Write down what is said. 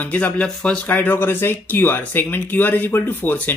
म्हणजेच आपल्याला फर्स्ट काय ड्रॉ करायचं आहे? QR. Segment QR is equal to 4 centimeter.